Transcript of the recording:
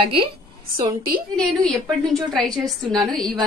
అలాగే సొంటి. నేను ఎప్పటి నుంచో ట్రై చేస్తున్నాను ఈ.